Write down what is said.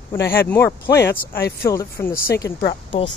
When I had more plants, I filled it from the sink and brought both